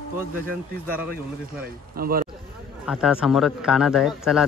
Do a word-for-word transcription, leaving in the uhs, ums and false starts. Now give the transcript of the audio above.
तोच दशन तीच दरारा घेऊन दिसणार आहे. बरं, आता समोरच कानात आहे, चला.